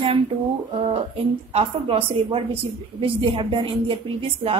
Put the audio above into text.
Them to in after grocery work which they have done in their previous class.